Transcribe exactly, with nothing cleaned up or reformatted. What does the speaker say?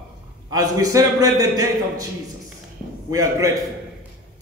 As we celebrate the death of Jesus, we are grateful.